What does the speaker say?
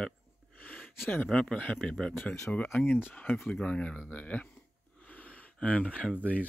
Sad about, but happy about too. So we've got onions hopefully growing over there. And have these.